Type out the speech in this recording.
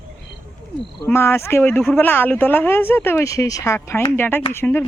মা আজকে ওই দুপুরবেলা আলু তোলা হয়েছে তো, ওই সেই শাক ফাইন ডাঁটা কি সুন্দর।